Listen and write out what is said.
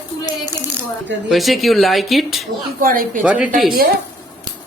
তুলে রেখে দিব। Oishik, you like it? ও কি করে? What it is? দিয়ে।